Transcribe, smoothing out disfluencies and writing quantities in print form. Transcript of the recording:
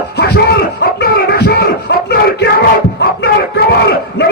হাসর, আপনার মেশর, আপনার কিয়ামত, আপনার কবর।